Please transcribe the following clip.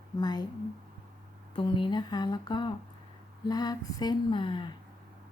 มา ตรงนี้นะคะ แล้วก็ ลากเส้นมา